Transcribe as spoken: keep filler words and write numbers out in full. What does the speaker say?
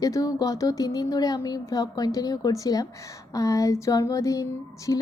যেহেতু গত তিন দিন ধরে আমি ভ্লগ কন্টিনিউ করছিলাম, আর জন্মদিন ছিল।